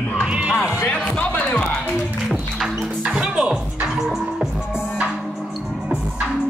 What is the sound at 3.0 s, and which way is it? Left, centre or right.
Music, centre.